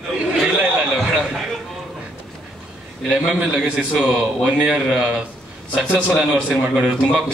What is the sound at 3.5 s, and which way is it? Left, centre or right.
A man's voice, centre.